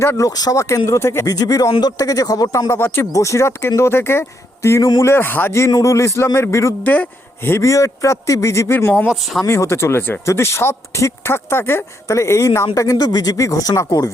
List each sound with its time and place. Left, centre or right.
0.2 s a man's voice: left
1.3 s speech: left
2.7 s speech: left
3.1 s a man's voice: left
5.0 s a man's voice: left
6.8 s speech: left
7.6 s a man's voice: left
9.0 s speech: centre
9.5 s speech: left
12.0 s a man's voice: left
13.1 s speech: left